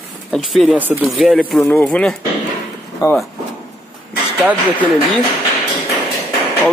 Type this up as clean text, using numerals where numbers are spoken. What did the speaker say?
A diferença do velho pro novo, né? Olha lá. O estado daquele ali. Olha.